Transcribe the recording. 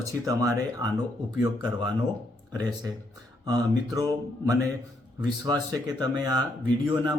પછી તમારે આનો ઉપયોગ કરવાનો રહેશે. મિત્રો, મને વિશ્વાસ છે કે તમે આ વિડીયોના